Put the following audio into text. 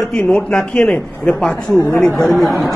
Not નાખીએ ને એટલે પાછું એની ગરમી.